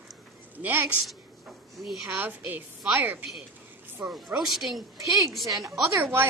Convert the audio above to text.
Next, we have a fire pit for roasting pigs and other wild.